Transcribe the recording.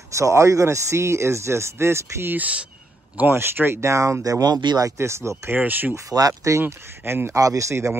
So all you're gonna see is just this piece going straight down. There won't be like this little parachute flap thing, and obviously there